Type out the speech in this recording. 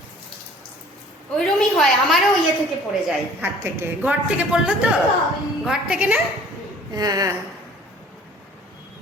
ওইরকমই হয়, আমারও ইয়ে থেকে পড়ে যায়, হাত থেকে, ঘর থেকে পড়লো তো, ঘর থেকে না। হ্যাঁ।